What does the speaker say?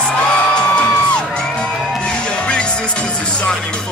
Big sisters are shining.